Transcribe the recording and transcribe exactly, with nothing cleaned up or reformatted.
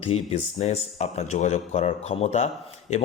business, আপনার যোগাযোগ করার ক্ষমতা এবং